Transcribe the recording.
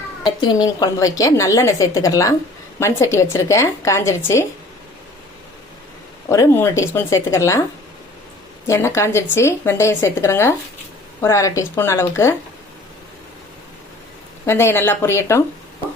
நெத்திலி மீன் குழம்பு வைக்க நல்லெண்ணெய் சேர்த்துக்கிறலாம். மண் சட்டி வச்சுருக்கேன், காஞ்சிருச்சு. ஒரு 3 டீஸ்பூன் சேர்த்துக்கிறலாம். எண்ணெய் காஞ்சிருச்சு. வெந்தயம் சேர்த்துக்கிறேங்க, ஒரு அரை டீஸ்பூன் அளவுக்கு. வெந்தயம் நல்லா பொரியட்டும்.